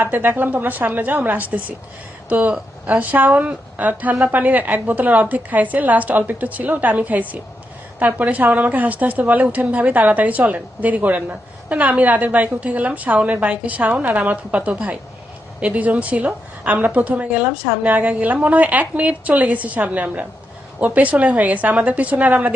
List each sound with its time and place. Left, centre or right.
0.0 s a woman's voice: right